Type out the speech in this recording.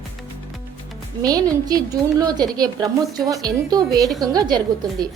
మే నుంచి జూన్లో జరిగే బ్రహ్మోత్సవం ఎంతో వేడుకంగా జరుగుతుంది.